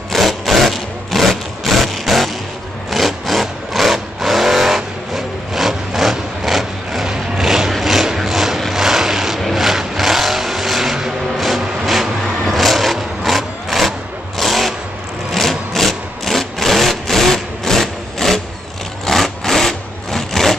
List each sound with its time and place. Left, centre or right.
0.1 s sewing machine: centre
2.9 s vehicle: centre
7.7 s a sound: centre
14.4 s vehicle: centre
15.3 s a sound: centre
19.0 s wood: centre